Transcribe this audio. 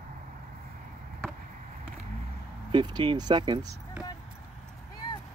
15 seconds.